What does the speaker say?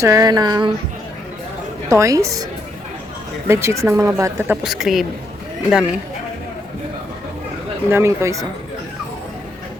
Sir, ng toys, bedsheets ng mga bata, tapos crib. Ang dami. Ang daming toys, oh.